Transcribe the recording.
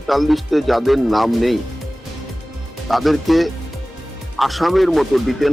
Voter লিস্টে যাদের নাম নেই তাদেরকে আসামের মতো ডিটেন।